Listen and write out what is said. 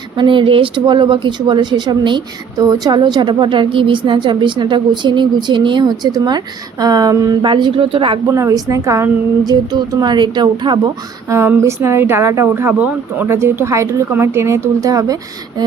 মানে রেস্ট বলো বা কিছু বলো সেসব নেই। তো চলো ঝটাপট আর কি বিছনাটা গুছিয়ে নিই। গুছিয়ে নিয়ে হচ্ছে তোমার বালিশগুলো তো রাখবো না বিছনায়, কারণ যেহেতু তোমার এটা উঠাবো, বিছনার ওই ডালাটা উঠাবো, ওটা যেহেতু হাইড্রোলিক আমার টেনে তুলতে হবে।